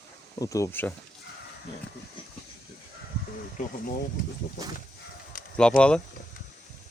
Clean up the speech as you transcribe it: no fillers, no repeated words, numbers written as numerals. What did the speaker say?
Ну, то взагалі. Ні, тут того нового злапали. Злапали?